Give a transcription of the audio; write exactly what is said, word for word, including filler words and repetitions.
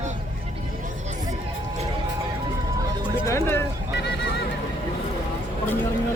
ഉറങ്ങി ഉറങ്ങി.